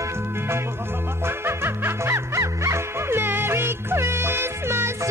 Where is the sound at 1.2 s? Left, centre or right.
Right.